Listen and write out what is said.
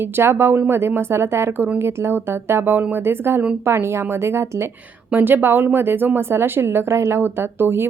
ज्या बाउलमध्ये मसाला तयार करून घेतला होता त्या बाउलमध्येच घालून पाणी यामध्ये घातले, म्हणजे बाउलमध्ये जो मसाला शिल्लक राहिला होता तोही.